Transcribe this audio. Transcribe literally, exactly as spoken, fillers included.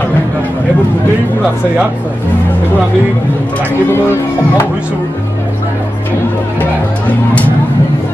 এইবোৰ গোটেইবোৰ আছে ইয়াত, এইবোৰ আমি ৰাখিবলৈ সফল হৈছোঁ।